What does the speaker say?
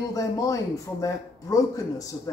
Their mind from their brokenness of their